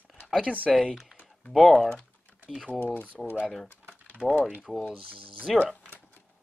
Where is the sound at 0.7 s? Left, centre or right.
Centre.